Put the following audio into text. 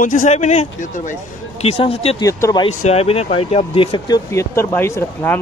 कौन सी सोयाबीन है? 7322। किसान साथियों 7322 सोयाबीन है। क्वालिटी आप देख सकते हो, 7322 रतलाम।